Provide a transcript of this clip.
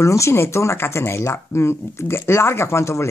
L'uncinetto una catenella larga quanto volete.